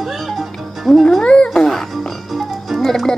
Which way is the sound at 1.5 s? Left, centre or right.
Centre.